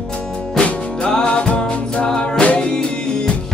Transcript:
And our bones are aching.